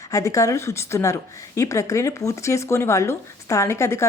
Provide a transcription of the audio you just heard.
అధికారులు సూచిస్తున్నారు. ఈ ప్రక్రియను పూర్తి చేసుకోని వాళ్ళు స్థానిక అధికారులు.